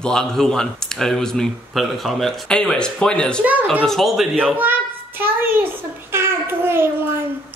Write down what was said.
Vlog, who won? I think it was me. Put it in the comments. Anyways, point is, of this whole video. The vlog's telling you something. I won.